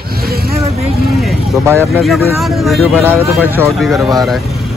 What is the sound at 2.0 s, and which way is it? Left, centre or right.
Speech, centre.